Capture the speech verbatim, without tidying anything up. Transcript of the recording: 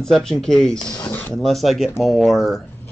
Inception case, unless I get more.